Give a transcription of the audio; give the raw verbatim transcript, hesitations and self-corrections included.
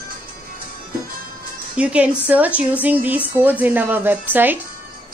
You can search using these codes in our website.